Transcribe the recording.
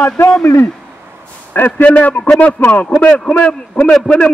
Madanm li. Èske lè kòmansman, konbyen premye.